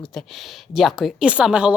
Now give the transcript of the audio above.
Дякую. І саме головне.